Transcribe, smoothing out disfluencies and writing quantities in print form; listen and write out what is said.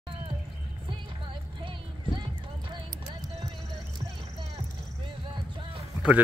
Put it